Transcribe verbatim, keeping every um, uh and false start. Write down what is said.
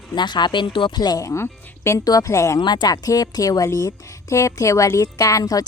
นะคะ เป็นตัวแผลง เป็นตัวแผลงมาจากเทพเทวฤทธิ์เทพเทวฤทธิ์ก้านเขา